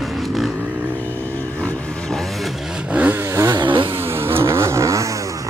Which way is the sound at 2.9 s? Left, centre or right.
Right.